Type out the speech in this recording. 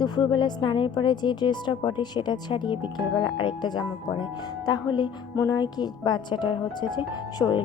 দুপুরবেলা স্নানের পরে যে ড্রেসটা পরে সেটা ছাড়িয়ে বিকেলবেলা আরেকটা জামা পরায়, তাহলে মনে হয় কি বাচ্চাটার হচ্ছে যে শরীর।